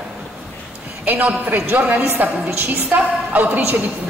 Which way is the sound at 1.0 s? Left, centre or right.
Right.